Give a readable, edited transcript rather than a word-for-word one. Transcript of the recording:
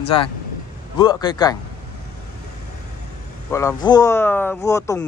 Giang, vựa cây cảnh, gọi là vua tùng.